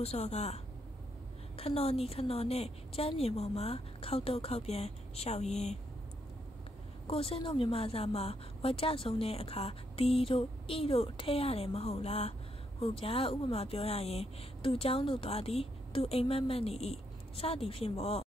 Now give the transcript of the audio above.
စောက ခနော်နီခနော်နဲ့ ကြမ်းပြင်ပေါ်မှာ ခေါက်တုံ့ခေါက်ပြန်လျှောက်ရင်း ကိုစင်းတို့မြန်မာစာမှာ ဝါကျဆုံးတဲ့အခါ သည်တို့ ဤတို့ ထည့်ရတယ်မဟုတ်လား။ ဟိုဗျာ ဥပမာပြောရရင် သူကျောင်းသို့သွားသည်၊ သူအိပ်မက်မက်နေ၏စသည်ဖြင့်ပေါ့။